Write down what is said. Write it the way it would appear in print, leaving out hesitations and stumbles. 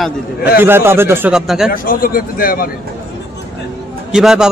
কিভাবে পাবে দর্শক আপনাকে? কিভাবে পাবে?